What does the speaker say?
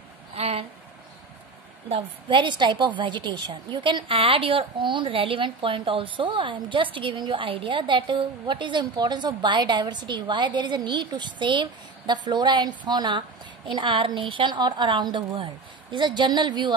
And the various type of vegetation. You can add your own relevant point also. I am just giving you idea that what is the importance of biodiversity, why there is a need to save the flora and fauna in our nation or around the world. This is a general view.